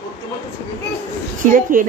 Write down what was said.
ছিঁড়ে খেয়ে।